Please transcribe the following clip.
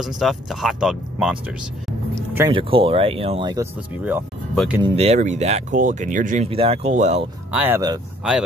And stuff to hot dog monsters. Dreams are cool, right? You know, like, let's be real. But can they ever be that cool? Can your dreams be that cool? Well, I have a